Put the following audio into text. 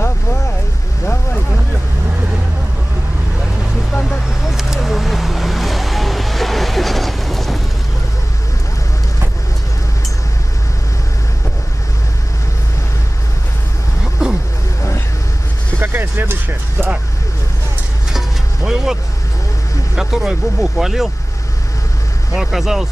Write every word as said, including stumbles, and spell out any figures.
Давай, давай, давай. Какая следующая? Так. Ну и вот, которую губу хвалил, но оказалось,